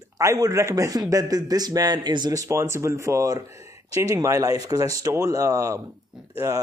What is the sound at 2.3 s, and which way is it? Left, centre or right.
A man's voice, right.